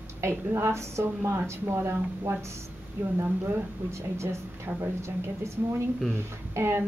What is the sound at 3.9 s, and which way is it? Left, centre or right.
A woman's voice, right.